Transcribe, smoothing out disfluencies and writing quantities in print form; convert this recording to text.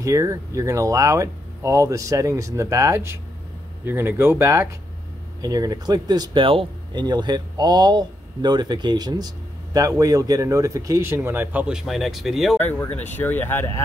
Here, you're going to allow it, all the settings in the badge. You're going to go back and you're going to click this bell and you'll hit all notifications. That way you'll get a notification when I publish my next video. All right, we're going to show you how to